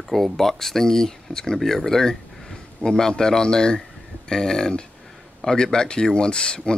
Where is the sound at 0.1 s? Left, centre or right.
Centre.